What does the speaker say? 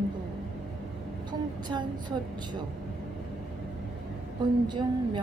풍천소축, 운중명.